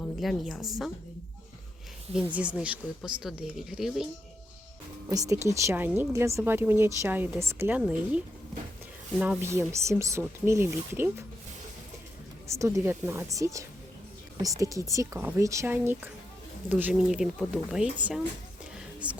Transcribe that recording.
Для м'яса. Він зі знижкою по 109 гривень. Ось такий чайник для заварювання чаю, де скляний, на об'єм 700 мл, 119. Ось такий цікавий чайник. Дуже мені він подобається. З